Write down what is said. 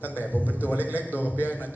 ตั้งแต่ผมเป็นตัวเล็กๆตัวกระเปี้ยนะ